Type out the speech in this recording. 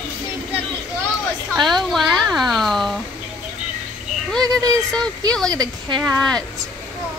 Oh, wow. Look at these, so cute. Look at the cat.